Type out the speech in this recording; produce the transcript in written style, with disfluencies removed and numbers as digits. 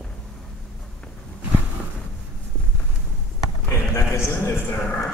And that is it. If there are